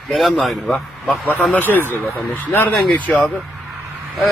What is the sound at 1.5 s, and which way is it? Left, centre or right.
Speech, left.